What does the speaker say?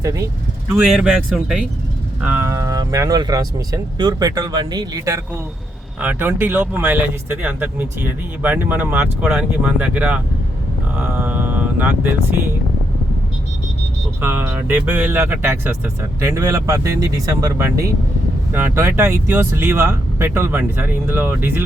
వస్తుంది. 2 air bags ఉంటాయి. Manual transmission, pure petrol బండి. లీటర్కు 20 లోపు మైలేజ్ ఇస్తుంది, అంతకు మించి అది. ఈ బండి మనం మార్చుకోవడానికి మన దగ్గర నాకు తెలిసి ఒక 70,000 దాకా ట్యాక్స్ వస్తుంది సార్. 2018 డిసెంబర్ బండి, టొయోటా ఎటియోస్ లీవా పెట్రోల్ బండి సార్. ఇందులో డీజిల్.